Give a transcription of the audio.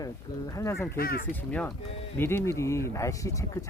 그 한라산 계획 있으시면 미리미리 날씨 체크.